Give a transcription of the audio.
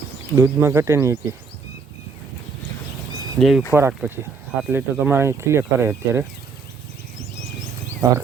દૂધમાં ઘટે નહીં કે જેવી ખોરાક પછી 7 લીટર તમારે અહીં ખીલે કરે અત્યારે.